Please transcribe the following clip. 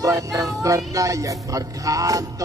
Ng banayad maghato.